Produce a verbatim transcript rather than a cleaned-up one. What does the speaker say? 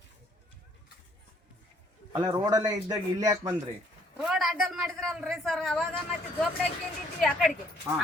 ಅಲ್ಲ, ರೋಡಲ್ಲೇ ಇದ್ದಾಗ ಇಲ್ಲಿ ಯಾಕೆ ಬಂದ್ರಿ? ರೋಡ್ ಅಡ್ಡಲ್ ಮಾಡಿದ್ರಲ್ರಿ ಸರ್, ಅವಾಗ ಮತ್ತೆ ಜೋಪಡಿ ಹಾಕೊಂಡಿದ್ವಿ ಆ ಕಡೆಗೆ.